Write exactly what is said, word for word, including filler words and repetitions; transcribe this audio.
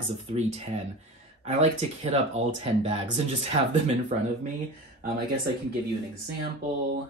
Of three ten. I like to kit up all ten bags and just have them in front of me. Um, I guess I can give you an example.